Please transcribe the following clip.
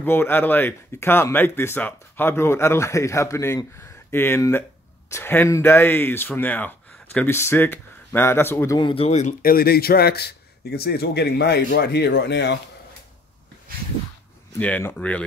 World Adelaide. You can't make this up. Hybrid World Adelaide happening in 10 days from now. It's going to be sick. Man, that's what we're doing with the LED tracks. You can see it's all getting made right here, right now. Yeah, not really.